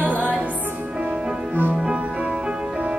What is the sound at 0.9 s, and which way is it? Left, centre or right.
Music, centre.